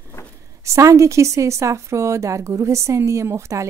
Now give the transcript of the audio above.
سنگ کیسه صفرا در گروه سنی مختلف.